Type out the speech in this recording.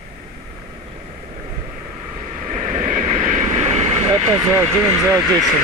Это 09 09.